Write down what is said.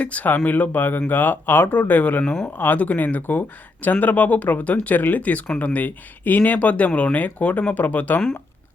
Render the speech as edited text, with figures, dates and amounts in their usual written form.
6 హామీల్లో భాగంగా ఆటో డ్రైవర్లను ఆదుకునేందుకు చంద్రబాబు ప్రభుత్వం చర్యలు తీసుకుంటుంది. ఈ నేపథ్యంలోనే కూటమి ప్రభుత్వం.